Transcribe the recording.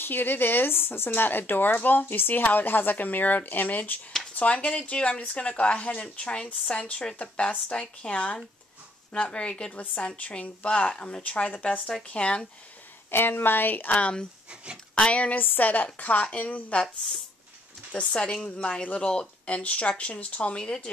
Cute it is. Isn't that adorable? You see how it has like a mirrored image? So I'm just going to go ahead and try and center it the best I can. I'm not very good with centering, but I'm going to try the best I can. And my iron is set at cotton. That's the setting my little instructions told me to do.